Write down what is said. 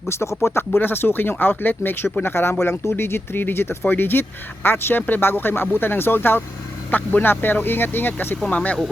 Gusto ko po takbo na sa suki yung outlet. Make sure po nakarambol ang 2 digit, 3 digit at 4 digit. At syempre bago kayo maabutan ng sold out, takbo na. Pero ingat-ingat kasi po mamaya.